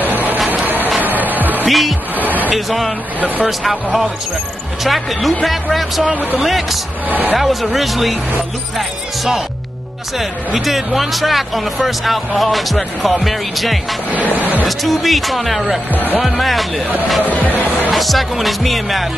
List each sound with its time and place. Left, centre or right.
0.1 s a sound: right
0.8 s music: right
1.7 s speech: centre
2.2 s a sound: right
2.5 s speech: centre
7.1 s speech: right
7.3 s speech: centre
15.9 s speech: left
16.2 s speech: centre
17.2 s speech: left
17.9 s speech: centre